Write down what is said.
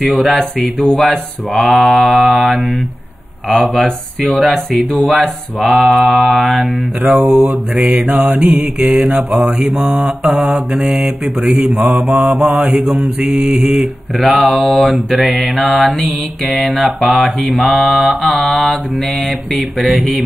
अवस्युरसि दुवस्वान्। अवस्युरसि दुवस्वान्। रौद्रेणानीकेन पाहि मा आग्ने पिपृहि मा माहि गुंसीः। रौद्रेणानीकेन पाहि मा आग्ने पिपृहि।